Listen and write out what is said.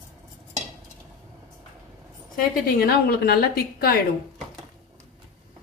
சேர்த்துட்டிங்கன்னா உங்களுக்கு நல்லா திக்காயிடும்.